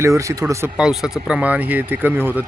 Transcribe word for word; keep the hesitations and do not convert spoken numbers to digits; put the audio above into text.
गेल्या वर्षी थोडंसं पावसाचं प्रमाण हे ते कमी होतं.